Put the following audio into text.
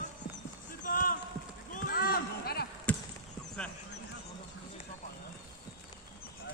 Dobře.